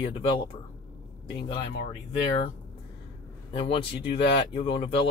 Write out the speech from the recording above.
A developer, being that I'm already there. And once you do that, you'll go into